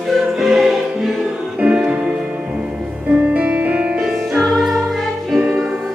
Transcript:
To make you new. This child that you.